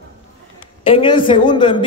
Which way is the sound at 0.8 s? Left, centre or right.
Centre.